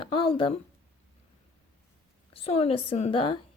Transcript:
Aldım. Sonrasında.